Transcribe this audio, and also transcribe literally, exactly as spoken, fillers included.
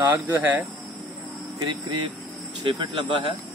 नाग जो है करीब करीब छः फीट लंबा है।